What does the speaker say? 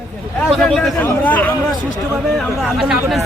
আমরা সুষ্ঠুভাবে আমরা আন্দোলন করতেছি।